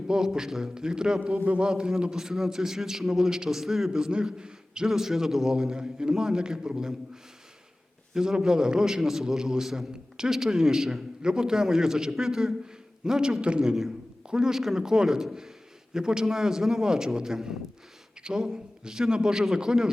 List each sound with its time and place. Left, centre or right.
0.1 s a man's voice: centre
8.1 s a man's voice: centre